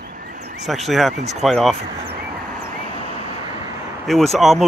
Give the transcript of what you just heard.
This actually happens quite often. It was almost